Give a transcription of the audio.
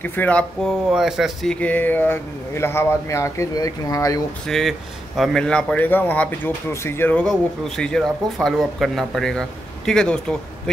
कि फिर आपको एसएससी के इलाहाबाद में आके जो है कि वहाँ आयोग से मिलना पड़ेगा। वहाँ पे जो प्रोसीजर होगा वो प्रोसीजर आपको फॉलो अप करना पड़ेगा। ठीक है दोस्तों, तो।